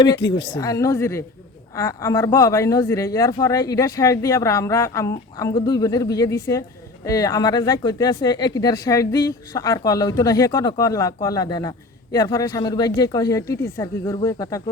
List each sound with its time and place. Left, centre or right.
0.2 s a woman's voice: left
0.4 s speech: centre